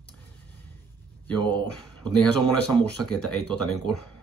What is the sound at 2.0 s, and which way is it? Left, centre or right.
Speech, centre.